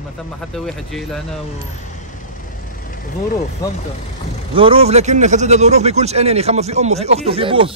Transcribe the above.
ما ثم حتى واحد جاي لهنا ظروف، فهمت؟ ظروف، لكن زاد ظروف ما يكونش أناني، يخمم في امه، في أخته، في أبوه.